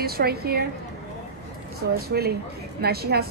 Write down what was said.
This right here. So it's really nice. She has